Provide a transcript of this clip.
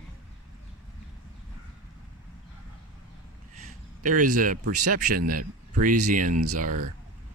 There is a perception that Parisians are